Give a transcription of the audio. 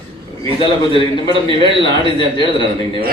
ಇದೆಲ್ಲ ಗೊತ್ತಿದೆ ಮೇಡಮ್. ನೀವು ಹೇಳಿಲ್ಲ, ಹಾಡಿದ್ದೆ ಅಂತ ಹೇಳಿದ್ರೆ ನನಗೆ ನೀವು.